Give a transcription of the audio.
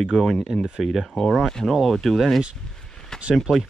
Going in the feeder. All right, and all I would do then is simply